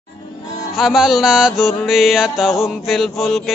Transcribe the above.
حملنا ذريتهم في الفلك.